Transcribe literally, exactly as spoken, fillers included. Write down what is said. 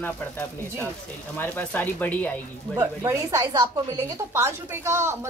पड़ता है अपने हिसाब से। हमारे पास सारी बड़ी आएगी, बड़ी, बड़ी, बड़ी साइज आपको मिलेंगे। तो पांच रुपए का।